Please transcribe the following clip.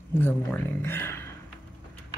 Good morning.